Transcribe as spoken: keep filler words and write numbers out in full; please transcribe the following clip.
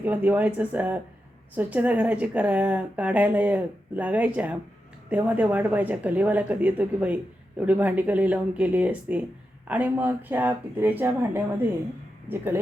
किंवा दिवाळीचं स स्वच्छता घराची करा काढायला लागायच्या तेव्हा ते वाट बघायच्या, कलेवाला कधी येतो की बाई, एवढी भांडी कलई लावून केली असती. आणि मग ह्या पितळेच्या भांड्यामध्ये जे कलई.